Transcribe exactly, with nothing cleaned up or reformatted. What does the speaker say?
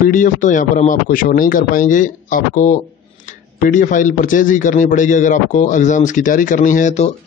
P D F तो यहाँ पर हम आपको शो नहीं कर पाएंगे, आपको P D F file purchase ही करनी पड़ेगी अगर आपको एग्ज़ाम्स की तैयारी करनी है तो।